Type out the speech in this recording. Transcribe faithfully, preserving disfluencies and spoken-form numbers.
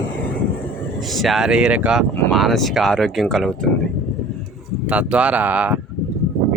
శారీరక, మానసిక ఆరోగ్యం కలుగుతుంది. తద్వారా.